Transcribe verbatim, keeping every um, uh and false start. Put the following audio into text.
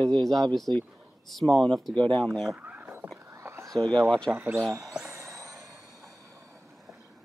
It is obviously small enough to go down there. So you gotta watch out for that.